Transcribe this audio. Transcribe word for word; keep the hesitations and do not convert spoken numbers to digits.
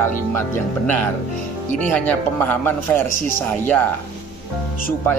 Kalimat yang benar. Ini hanya pemahaman versi saya supaya.